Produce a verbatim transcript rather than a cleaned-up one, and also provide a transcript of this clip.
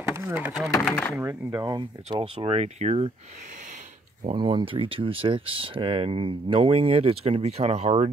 I do have the combination written down. It's also right here, one one three two six, and knowing it, it's gonna be kinda hard.